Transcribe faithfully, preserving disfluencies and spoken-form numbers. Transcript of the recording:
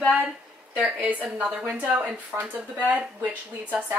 Bed. There is another window in front of the bed, which leads us out.